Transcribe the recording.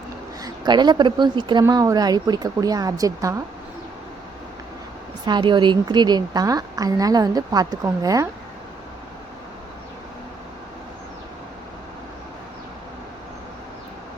கடலைப்பருப்பும் சீக்கிரமாக ஒரு அடி பிடிக்கக்கூடிய ஆப்ஜெக்ட் தான், சாரி ஒரு இன்க்ரீடியன்ட் தான். அதனால் வந்து பார்த்துக்கோங்க.